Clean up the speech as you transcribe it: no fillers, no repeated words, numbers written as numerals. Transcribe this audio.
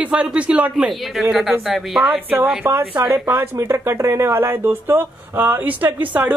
5 rupees की lot में। ये मीटर कट आता है भैया, 5, 5.25, 5.5 मीटर कट रहने वाला है दोस्तों। इस टाइप की साड़ी।